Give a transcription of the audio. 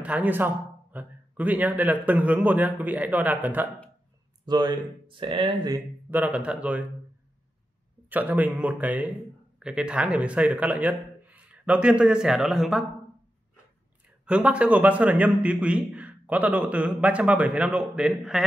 Tháng như sau. Quý vị nhé, đây là từng hướng một nhé, quý vị hãy đo đạc cẩn thận. Rồi sẽ gì? Đo đạc cẩn thận rồi chọn cho mình một cái tháng để mình xây được cát lợi nhất. Đầu tiên tôi chia sẻ đó là hướng Bắc. Hướng Bắc sẽ gồm ba sơn là Nhâm, Tý, Quý, có tọa độ từ 337,5 độ đến 22.